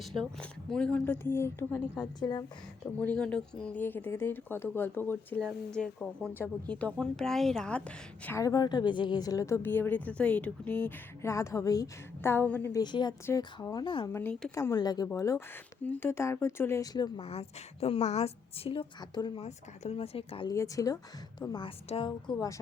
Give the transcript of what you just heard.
আসলো মুড়িঘণ্ট দিয়ে একটুখানি খাচ্ছিলাম। তো মুড়িঘণ্ট দিয়ে খেতে খেতে কত গল্প করছিলাম যে কখন যাবো কি, তখন প্রায় রাত 12:30 বেজে গিয়েছিলো। তো বিয়েবাড়িতে তো এইটুকুনি রাত হবেই, তাও মানে বেশি রাত্রে খাওয়া না মানে একটু কেমন লাগে বলো। তো তারপর চলে আসলো মাছ। তো মাছ ছিল কাতল মাছ, কাতল মাছের কালিয়া ছিল। তো মাছটাও খুব।